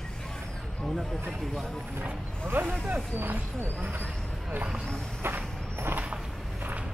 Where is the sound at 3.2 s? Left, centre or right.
Right.